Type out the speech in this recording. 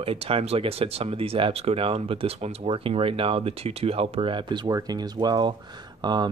At times, like I said, some of these apps go down, but this one's working right now. The TutuHelper app is working as well.